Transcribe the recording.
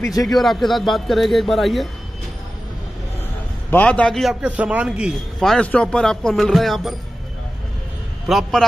पीछे की ओर आपके साथ बात करेंगे, एक बार आइए। बात आ गई आपके सामान की। फायर स्टॉपर आपको मिल रहा है यहाँ पर प्रॉपर।